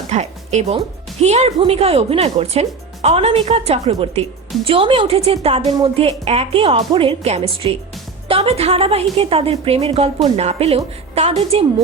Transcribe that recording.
এবং হিয়ার ভূমিকায় অভিনয় করছেন অনামিকা চক্রবর্তী। জমে উঠেছে তাদের মধ্যে একে অপরের কেমিস্ট্রি। তবে ধারাবাহিকে তাদের প্রেমের গল্প না পেলেও তাদের যে